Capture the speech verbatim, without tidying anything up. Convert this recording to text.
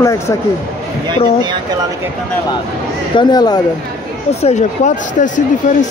Flex aqui. Pronto. E ainda tem aquela ali que é canelada. Canelada. Ou seja, quatro tecidos diferenciados.